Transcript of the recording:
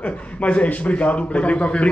Mas é isso, obrigado, Rodrigo. Davi.